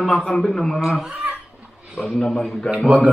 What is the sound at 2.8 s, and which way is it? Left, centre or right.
Speech, right.